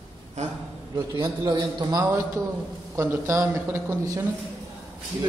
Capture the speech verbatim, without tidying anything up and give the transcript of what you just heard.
¿Ah? ¿Los estudiantes lo habían tomado esto cuando estaba en mejores condiciones? Sí.